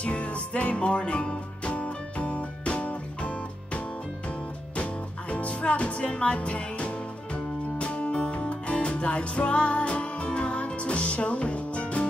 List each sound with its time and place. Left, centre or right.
0.0 s music: left
5.3 s music: left